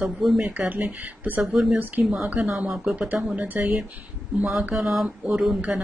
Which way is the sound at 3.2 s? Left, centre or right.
Right.